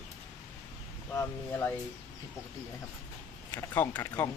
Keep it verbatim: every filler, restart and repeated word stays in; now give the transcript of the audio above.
ว่ามีอะไรผิดปกติไหมครับ ขัดข้องขัดข้อง